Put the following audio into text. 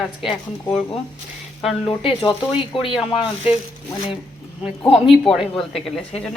আজকে এখন করব, কারণ লোটে যতই করি আমাদের মানে কমই পড়ে বলতে গেলে, সেই জন্য।